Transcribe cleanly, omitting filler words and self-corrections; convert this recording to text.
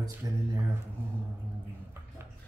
It's been in there.